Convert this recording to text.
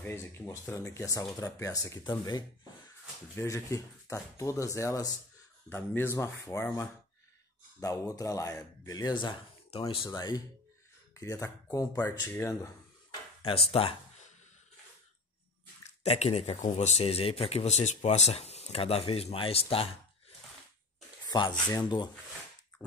Vez aqui mostrando aqui essa outra peça aqui também. Veja que tá todas elas da mesma forma da outra lá, beleza? Então é isso daí. Queria estar compartilhando esta técnica com vocês aí, para que vocês possam cada vez mais estar fazendo.